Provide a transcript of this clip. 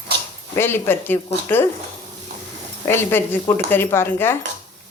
வேலிப்பருத்தி கூட்டு, வேலிப்பருத்தி கூட்டுக்கறி பாருங்கள்.